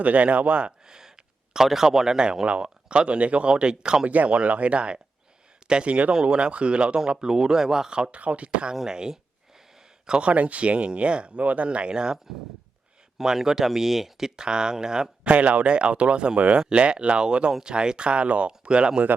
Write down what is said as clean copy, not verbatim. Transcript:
สนใจนะครับว่า เขาจะเข้าบอลด้านไหนของเราเขาสนใจแค่ว่าเขาจะเข้ามาแย่งบอลเราให้ได้ แต่สิ่งที่เราต้องรู้นะคือเราต้องรับรู้ด้วยว่าเขาเข้าทิศทางไหน เขาเข้าทางเฉียงอย่างเงี้ย ไม่ว่าด้านไหนนะครับ มันก็จะมีทิศทางนะครับ ให้เราได้เอาตัวรอดเสมอ และเราก็ต้องใช้ท่าหลอกเพื่อรับมือกับ